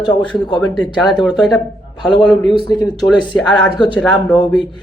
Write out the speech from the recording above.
অবশ্যই কমেন্টে জানাতে পারো। তো এটা ভালো ভালো নিউজ নিয়ে কিন্তু চলে এসেছে। আর আজকে হচ্ছে রামনবমী।